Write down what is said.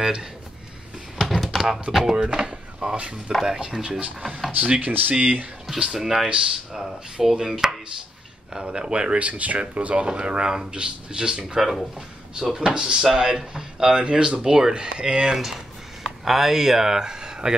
Pop the board off of the back hinges. So as you can see, just a nice fold-in case. That white racing stripe goes all the way around. It's just incredible. So I'll put this aside, and here's the board. And like I